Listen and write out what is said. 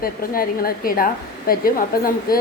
പേപ്പറും കാര്യങ്ങളൊക്കെ ഇടാൻ പറ്റും. അപ്പം നമുക്ക്.